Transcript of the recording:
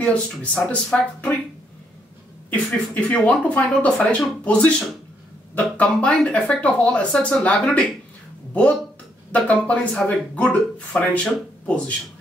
Appears to be satisfactory. If you want to find out the financial position, the combined effect of all assets and liability, both the companies have a good financial position.